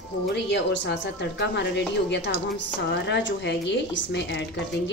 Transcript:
हो रही है और साथ साथ तड़का हमारा रेडी हो गया था। अब हम सारा जो है ये इसमें ऐड कर देंगे।